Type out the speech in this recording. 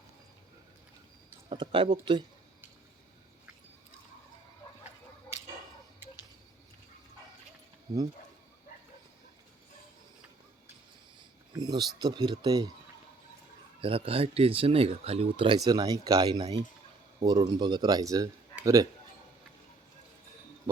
आता काय बघतोय? हम्म? नुसतं फिरतंय, त्याला काय टेन्शन नाही का? खाली उतरायचं नाही, काय नाही, वरून बघत राहायचं. अरे.